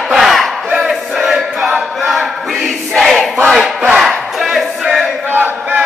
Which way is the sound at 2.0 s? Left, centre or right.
Centre.